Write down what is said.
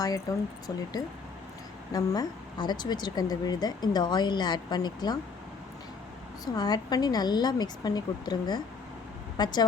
காயட்டும்னு சொல்லிட்டு நம்ம அரைச்சி வச்சுருக்க இந்த விழுதை இந்த ஆயிலில் ஆட் பண்ணிக்கலாம். ஸோ ஆட் பண்ணி நல்லா மிக்ஸ் பண்ணி கொடுத்துருங்க. பச்சை.